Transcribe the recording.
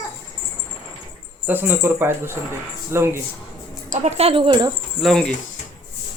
तसं नको करू, पायात घुसून ते. लावून घे. कपाट काय उघडलं? लावून घे.